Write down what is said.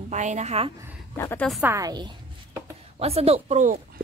ไปนะคะ แล้วก็จะใส่ วัสดุปลูก